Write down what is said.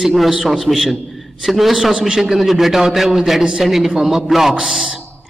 Synchronous transmission. Synchronous transmission के अंदर जो डेटा होता है वो that is send in form of blocks.